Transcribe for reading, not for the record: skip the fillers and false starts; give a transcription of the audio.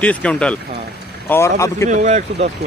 30 quintal. हाँ। और अब कितना होगा? 110।